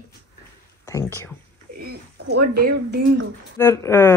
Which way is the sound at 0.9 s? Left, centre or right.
Centre.